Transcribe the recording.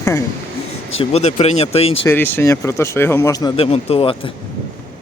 Чи буде прийнято інше рішення про те, що його можна демонтувати?